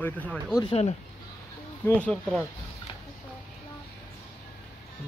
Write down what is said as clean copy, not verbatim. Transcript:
Ito sa kanya. Oh, di sana. Yung surf truck.